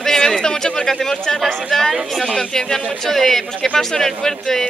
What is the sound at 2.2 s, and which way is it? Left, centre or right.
Speech, left.